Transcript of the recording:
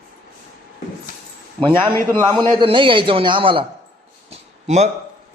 म्हणजे आम्ही इथून लांबून यायचं नाही घ्यायचं म्हणे आम्हाला मग.